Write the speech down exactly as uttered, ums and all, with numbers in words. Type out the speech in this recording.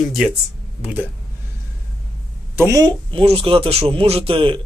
Індець буде. Тому можу сказати, що можете.